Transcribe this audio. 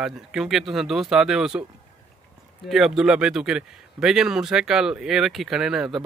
کیونکہ تساں دوست آہدے ہوسو کہ عبداللہ بھائی توں کرے، بھائی جان موٹر سائیکل اے رکھی کھڑے نا، تاں۔